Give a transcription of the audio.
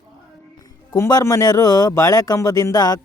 ಕುಂಬಾರ ಮನೆಯವರು ಬಾಳೆ ಕಂಬದಿಂದ.